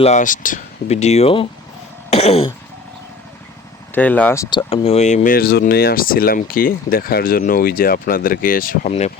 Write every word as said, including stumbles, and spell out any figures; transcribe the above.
Last video, এটাই last. আমি ওই মেয়ের জন্যই আসছিলাম কি দেখার জন্য, ওই যে আপনাদেরকে সামনে।